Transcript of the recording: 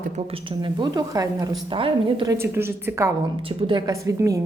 Поки що не буду, хай наростає. Мені, до речі, дуже цікаво, чи буде якась відмінність.